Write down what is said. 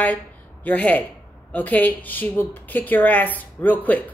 Your head. Okay? She will kick your ass real quick.